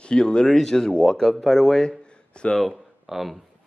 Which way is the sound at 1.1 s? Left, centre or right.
Centre.